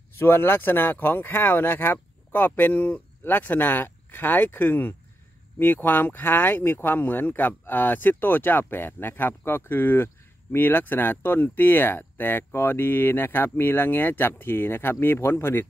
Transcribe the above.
ส่วนลักษณะของข้าวนะครับ ก็เป็นลักษณะคล้ายคลึง มีความคล้ายมีความเหมือนกับซิโต้เจ้าแปดนะครับ ก็คือมีลักษณะต้นเตี้ยแต่กอดีนะครับ มีละแงะจับถี่นะครับ มีผลผลิต